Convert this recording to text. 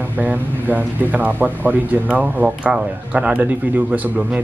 Pengen ganti knalpot original lokal ya, kan ada di video gue sebelumnya.